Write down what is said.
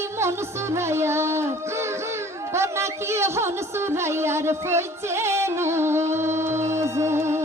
মন সুরাইয়ার, ও নাকি হন সুরাইয়ার ফইজ্জে নজর।